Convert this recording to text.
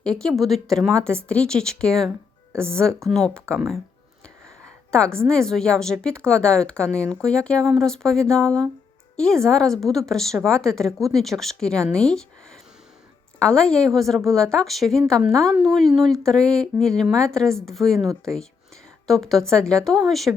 які будуть тримати стрічечки з кнопками. Так, знизу я вже підкладаю тканинку, як я вам розповідала. І зараз буду пришивати трикутничок шкіряний. Але я його зробила так, що він там на 0,03 мм здвинутий. Тобто це для того, щоб